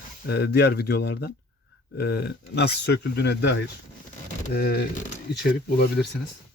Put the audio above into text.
Diğer videolardan nasıl söküldüğüne dair içerik bulabilirsiniz.